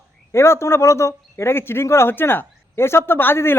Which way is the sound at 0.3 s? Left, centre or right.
Left.